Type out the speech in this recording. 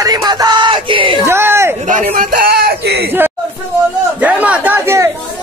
माता की जय, माता की जय, माता की।